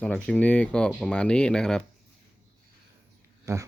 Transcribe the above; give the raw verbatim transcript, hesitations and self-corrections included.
สำหรับคลิปนี้ก็ประมาณนี้นะครับ อ่ะ